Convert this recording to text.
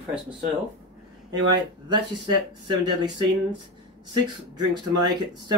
Impressed myself. Anyway, that's your set, 7 Deadly Sinz, 6 drinks to make it,